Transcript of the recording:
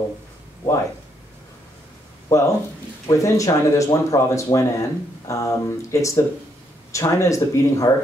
Why? Well, within China, there's one province, Wenan. China is the beating heart